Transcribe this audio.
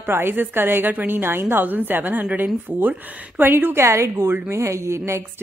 Price इसका रहेगा 29,704, 22 carat gold में है ये। नेक्स्ट।